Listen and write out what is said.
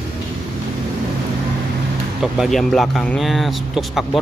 Untuk bagian belakangnya, untuk spakbor